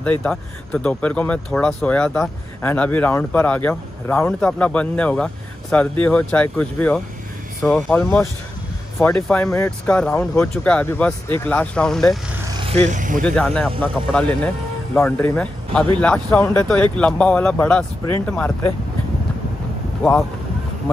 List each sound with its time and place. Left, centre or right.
0.0 s speech: centre
12.5 s speech: right
13.2 s speech: centre
20.0 s speech: centre